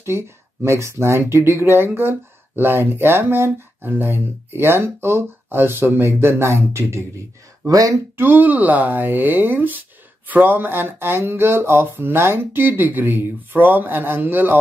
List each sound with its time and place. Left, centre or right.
0.0 s speech: right
7.6 s speech: right
8.2 s speech: right